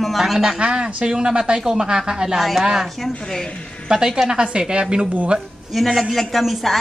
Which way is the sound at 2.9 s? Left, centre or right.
Centre.